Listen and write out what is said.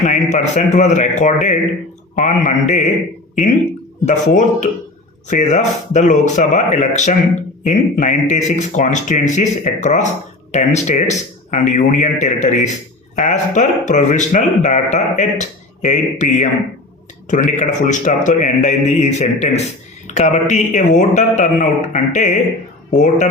9% was recorded on Monday in the fourth phase of the Lok Sabha election in 96 constituencies across 10 states and union territories, as per provisional data at 8 PM. చూడండి, ఇక్కడ full స్టాప్తో end అయింది ఈ sentence. కాబట్టి ఏ voter turnout అంటే voter.